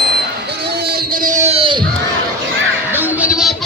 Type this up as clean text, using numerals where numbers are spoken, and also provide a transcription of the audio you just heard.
Ganesh Ganesh Ganpati Bappa.